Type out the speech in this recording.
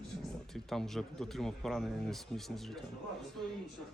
От, і там вже отримав поранення несумісні з життям.